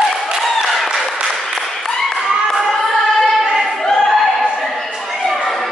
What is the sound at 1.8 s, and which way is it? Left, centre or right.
Clapping, centre.